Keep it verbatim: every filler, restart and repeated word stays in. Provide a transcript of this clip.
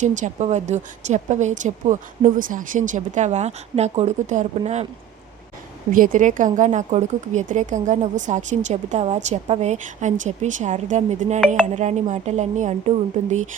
చెప్పవద్దు. చెప్పవే చెప్పు, నువ్వు సాక్ష్యం చెబుతావా? నా కొడుకు తరపున వ్యతిరేకంగా, నా కొడుకుకు వ్యతిరేకంగా నువ్వు సాక్ష్యం చెబుతావా? చెప్పవే అని చెప్పి శారద మిథునాని అనరాని మాటలన్నీ అంటూ ఉంటుంది.